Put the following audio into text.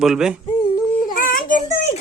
বলবে। কিন্তু।